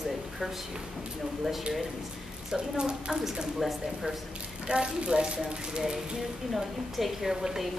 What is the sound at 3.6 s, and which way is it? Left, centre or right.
Speech, centre.